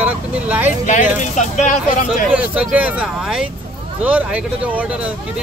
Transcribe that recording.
तुमी लायट बील सगळें आसा. सगळें आसा. आयज जर हाय कडेन ऑर्डर कितें.